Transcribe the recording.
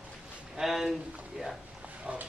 And yeah.